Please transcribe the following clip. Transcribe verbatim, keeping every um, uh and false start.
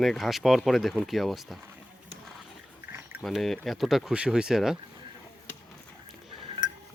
ঘাস পাওয়ার পরে দেখুন কি অবস্থা, মানে এতটা খুশি হয়েছে এরা।